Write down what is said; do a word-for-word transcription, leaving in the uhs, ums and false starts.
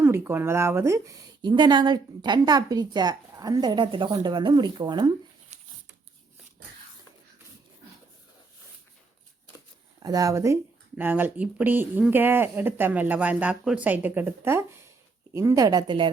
முடிக்கணும். அதாவது இந்த நாங்கள் ரெண்டாக பிரித்த அந்த இடத்துல கொண்டு வந்து முடிக்கணும். அதாவது நாங்கள் இப்படி இங்கே எடுத்தோம் அல்லவா, இந்த அக்குள் சைட்டுக்கு எடுத்த இந்த இடத்துல.